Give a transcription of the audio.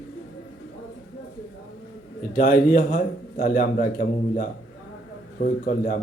Diarrhoea হয়, তাহলে আমরা ক্যামোমিলা প্রয়োগ করলে।